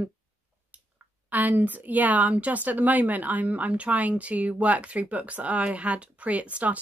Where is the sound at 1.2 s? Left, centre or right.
Right.